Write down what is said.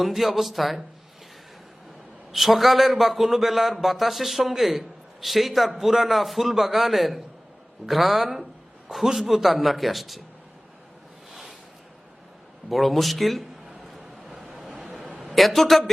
বন্দী অবস্থায় সকালের বা কোনো বেলার বাতাসের সঙ্গে সেই তার পুরানা ফুল বাগানের ঘ্রাণ খুশবু তার নাকে আসছে। বড় মুশকিল, এতটা।